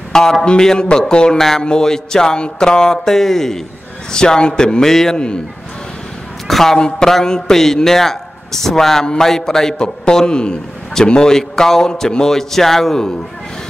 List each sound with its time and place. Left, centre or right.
0.1 s a man's voice: centre
6.4 s a man's voice: centre